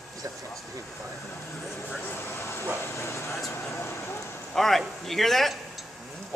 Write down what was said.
He's got a chance to hit 5. All right, you hear that?